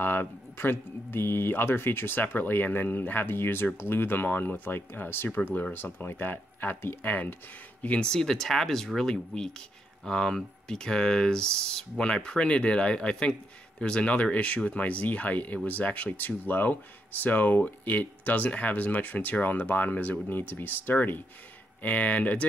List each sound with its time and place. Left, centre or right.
0.0 s speech: left
7.8 s speech: centre